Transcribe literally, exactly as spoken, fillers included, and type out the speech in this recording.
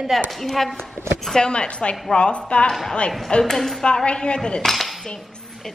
End up, you have so much like raw spot, like open spot right here that it sinks. It